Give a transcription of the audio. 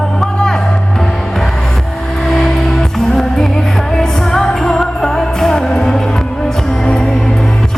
ว่าไง เธอมีใครสักคนรักเธอหมดหัวใจ